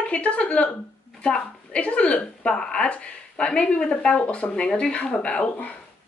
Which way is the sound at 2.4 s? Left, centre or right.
Centre.